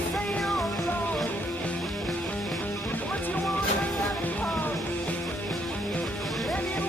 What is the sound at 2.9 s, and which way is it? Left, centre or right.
Music, left.